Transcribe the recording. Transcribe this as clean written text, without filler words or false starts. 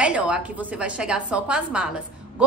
Melhor, aqui você vai chegar só com as malas.